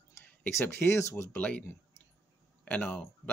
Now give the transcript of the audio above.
Except his was blatant. And